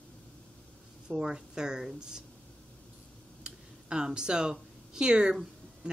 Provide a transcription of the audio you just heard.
4/3. So here,